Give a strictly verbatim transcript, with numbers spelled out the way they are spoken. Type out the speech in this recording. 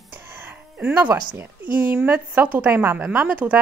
No właśnie, i my co tutaj mamy? Mamy tutaj